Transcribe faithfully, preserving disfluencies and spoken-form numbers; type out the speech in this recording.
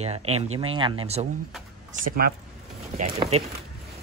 Em với mấy anh em xuống set map chạy trực tiếp.